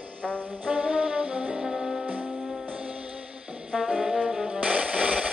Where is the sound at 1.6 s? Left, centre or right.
Centre.